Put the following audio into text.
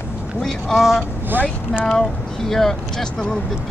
We are right now here just a little bit.